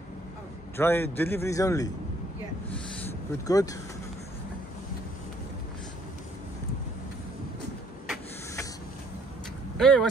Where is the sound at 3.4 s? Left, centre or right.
Centre.